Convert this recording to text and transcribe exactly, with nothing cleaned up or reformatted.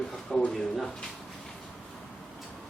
가까워지느냐?